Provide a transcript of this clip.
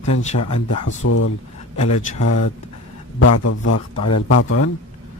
تنشأ عند حصول الإجهاد بعد الضغط على البطن.